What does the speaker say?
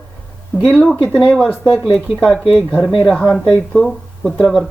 ಗಿಲ್ಲು ಕಿತನೆ ವರ್ಷ ತಕ್ ಲೇಖಿಕಾ ಕೆ ಘರ್ ಮೇ ರಹಾ ಅಂತ ಇತ್ತು. ಉತ್ತರ.